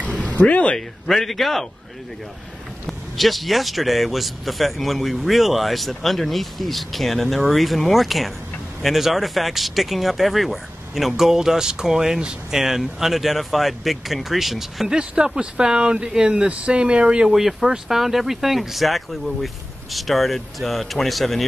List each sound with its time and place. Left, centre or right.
0.1 s a sound: left
0.7 s speech: centre
2.9 s speech: centre
15.0 s speech: centre
17.3 s speech: centre